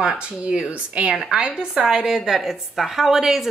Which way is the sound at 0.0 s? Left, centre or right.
Right.